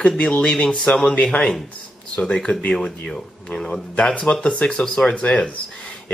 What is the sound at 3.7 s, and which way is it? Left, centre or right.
Speech, left.